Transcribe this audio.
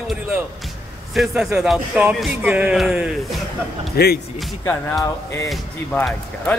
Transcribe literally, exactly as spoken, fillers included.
Murilão. Sensacional, Top Gun. Gente, esse canal é demais, cara. Olha.